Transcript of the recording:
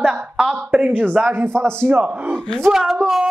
Aprendizagem fala assim, ó, vamos!